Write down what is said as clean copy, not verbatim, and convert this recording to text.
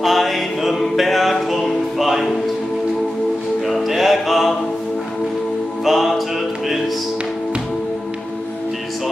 Einem Berg und weint. Ja, der Graf wartet, bis die Sonne.